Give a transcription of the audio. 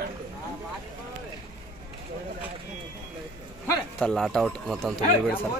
Lot out మొత్తం తుమ్మిడివీడు.